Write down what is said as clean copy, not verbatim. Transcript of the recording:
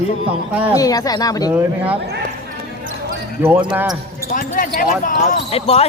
สองแต้ม นี่ไงแสหน้าไปดิ เลยไหมครับ โยนมา บอลเพื่อนใช้บอล ไอ้บอย